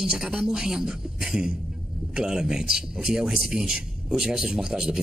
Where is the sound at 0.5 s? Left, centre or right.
Centre.